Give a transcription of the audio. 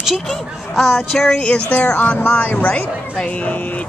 Cheeky. Cherry is there on my right. Right.